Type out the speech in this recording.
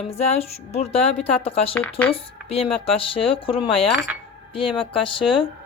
Burada bir tatlı kaşığı tuz, bir yemek kaşığı kuru maya, bir yemek kaşığı.